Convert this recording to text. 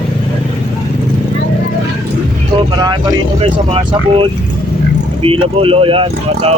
So, marami pa rito guys sa mga sabon. Available, oh, yan, mga tao.